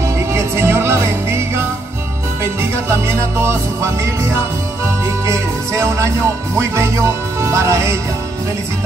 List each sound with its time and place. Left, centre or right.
0.3 s music: right